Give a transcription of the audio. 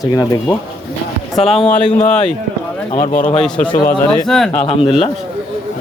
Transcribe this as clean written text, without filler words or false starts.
কিনা দেখবো। সালামু আলাইকুম ভাই, আমার বড় ভাই শস্য বাজারে। আলহামদুলিল্লাহ।